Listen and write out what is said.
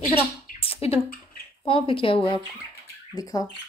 इधर आओ, इधर आओ। पाँव पे क्या हुआ आपको? दिखाओ।